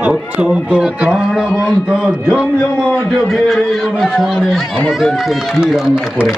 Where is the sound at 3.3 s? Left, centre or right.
Centre.